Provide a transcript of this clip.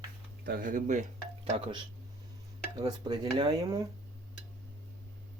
Так, гриби також розподіляємо.